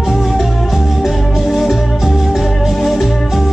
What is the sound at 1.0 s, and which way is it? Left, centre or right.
Music, centre.